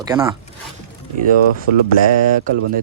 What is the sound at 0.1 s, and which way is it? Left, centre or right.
Speech, centre.